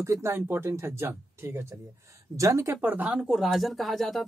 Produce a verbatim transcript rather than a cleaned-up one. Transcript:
कितना इंपॉर्टेंट है जन, ठीक है। चलिए, जन के प्रधान को राजन कहा जाता।